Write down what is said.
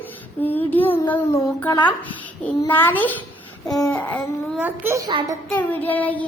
Video നിങ്ങൾ നോക്കണം. എന്നാൽ നിങ്ങൾക്ക് അടുത്ത വീഡിയോയിലേക്ക്.